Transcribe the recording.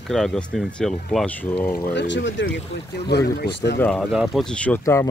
Kraj da snimim cijelu plažu. To ćemo drugi put, ili Drugi put, da, počet ću od tamo.